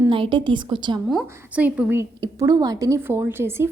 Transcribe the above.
నైటే తీసుకొచ్చాము. సో ఇప్పుడు వాటిని ఫోల్డ్ చేసి.